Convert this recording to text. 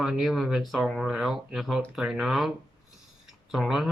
อันนี้มันเป็นซองแล้วนะครับ ใส่น้ำ